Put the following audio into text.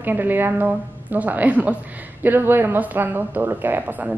Que en realidad no sabemos. Yo les voy a ir mostrando todo lo que vaya pasando.